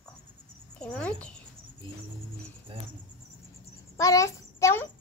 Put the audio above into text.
Queimante? Eita. Parece até um